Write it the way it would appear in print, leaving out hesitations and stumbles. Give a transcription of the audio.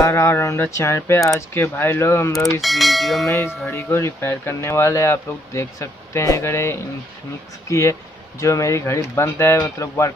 Allrounder channel पे। आज के भाई लोग हम लोग इस वीडियो में इस घड़ी को रिपेयर करने वाले हैं। आप लोग देख सकते हैं घड़ी इन्फिनिक्स की है, जो मेरी घड़ी बंद है, मतलब वर्क।